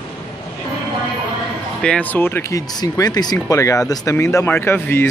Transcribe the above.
Tem essa outra aqui de 55 polegadas, também da marca Vizio.